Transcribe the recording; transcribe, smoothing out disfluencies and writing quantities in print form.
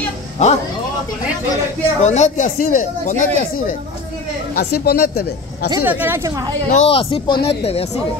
¿Ah? Ponete así, ve, ponete así, ve. Así ponete, ve. Así, ve. No, así ponete, ve, así, ve.